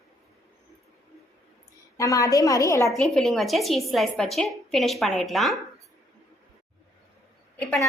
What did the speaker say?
நம்ம அதே மாதிரி எல்லாத்துலேயும் ஃபில்லிங் வச்சு சீஸ் ஸ்லைஸ் வச்சு ஃபினிஷ் பண்ணிடலாம். இப்போ நான்